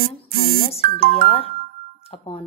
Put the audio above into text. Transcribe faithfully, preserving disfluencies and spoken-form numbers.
Minus d r upon.